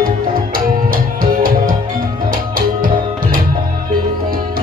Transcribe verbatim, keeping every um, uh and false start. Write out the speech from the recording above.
(no speech)